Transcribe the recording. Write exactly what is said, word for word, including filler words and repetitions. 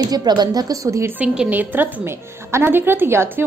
प्रबंधक सुधीर सिंह के नेतृत्व में अनधिकृत यात्रियों।